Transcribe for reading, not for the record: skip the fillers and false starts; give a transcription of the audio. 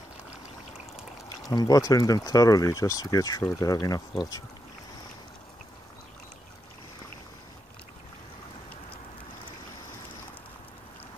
I'm watering them thoroughly just to get sure they have enough water.